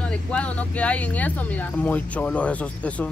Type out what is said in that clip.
Adecuado, ¿no? Que hay en eso, mira. Muy cholos esos.